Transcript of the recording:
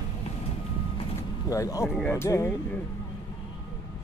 Like uncle right there. Yeah.